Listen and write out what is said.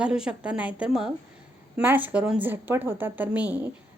घालू शकता, नाहीतर मग मॅश करून झटपट होतात. तर मी